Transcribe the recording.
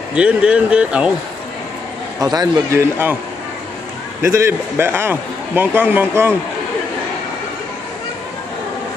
ยืนยืนยืนเอา เอาท่านแบบยืนเอา นี่จะได้แบบเอามองกล้องมองกล้อง